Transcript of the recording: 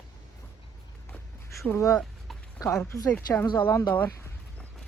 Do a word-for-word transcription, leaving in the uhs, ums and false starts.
Şurada karpuz ekeceğimiz alan da var.